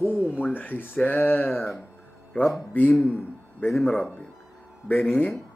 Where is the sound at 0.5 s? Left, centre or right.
Left.